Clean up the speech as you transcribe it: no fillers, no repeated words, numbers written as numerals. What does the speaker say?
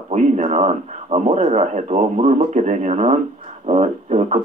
보이면은 모래라 해도 물을 먹게 되면은.